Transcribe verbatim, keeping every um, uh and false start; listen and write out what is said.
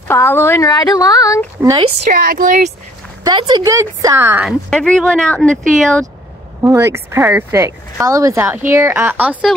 Following right along, no stragglers. That's a good sign. Everyone out in the field looks perfect. While I was out here, I also